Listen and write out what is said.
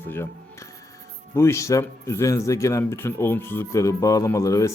Anlatacağım. Bu işlem üzerinize gelen bütün olumsuzlukları, bağlamaları ve